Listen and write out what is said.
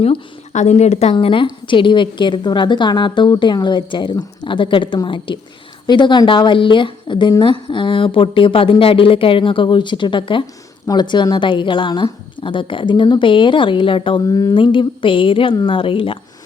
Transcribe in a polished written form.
അതിന്റെ അടുത്ത് അങ്ങനെ ചെടി വെക്കരുത്, അത് കാണാത്ത കൂട്ട് ഞങ്ങൾ വെച്ചായിരുന്നു. അതൊക്കെ എടുത്ത് മാറ്റി. അപ്പോൾ ഇതൊക്കെ ഉണ്ട് ആ വലിയ ഇതിന്ന് പൊട്ടിയപ്പോൾ അതിന്റെ അടിയിൽ കിഴങ്ങൊക്കെ കുഴിച്ചിട്ടിട്ടൊക്കെ മുളച്ച് വന്ന തൈകളാണ് അതൊക്കെ. ഇതിന്റെ ഒന്നും പേരറിയില്ല കേട്ടോ, ഒന്നിന്റെയും പേരൊന്നും അറിയില്ല.